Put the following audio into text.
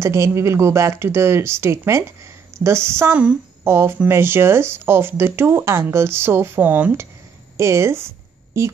Again, we will go back to the statement. The sum of measures of the two angles so formed is equal.